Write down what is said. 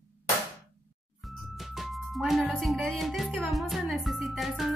Bueno, los ingredientes que vamos a necesitar son